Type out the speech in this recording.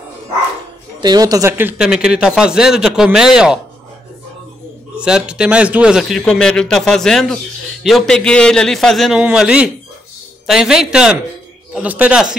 Tem outras aqui também que ele tá fazendo de colmeia, ó. Certo? Tem mais duas aqui de colmeia que ele tá fazendo. E eu peguei ele ali fazendo uma ali. Tá inventando. Tá nos pedacinhos.